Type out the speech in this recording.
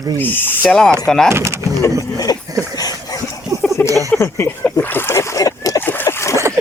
চেলা মাছ তো না?